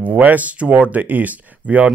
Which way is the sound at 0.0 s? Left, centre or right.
Right.